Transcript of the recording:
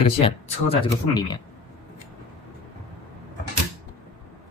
这个线车在这个缝里面。